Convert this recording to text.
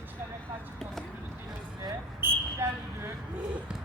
Çıkacak kaç çıkmasın. Düdük geliyor size. Gel düdük.